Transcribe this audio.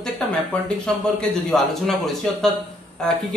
প্রত্যেকটা map pointing সম্পর্কে যদিও আলোচনা করেছি, অর্থাৎ কি কি।